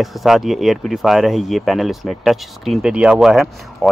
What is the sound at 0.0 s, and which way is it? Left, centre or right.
Speech, centre.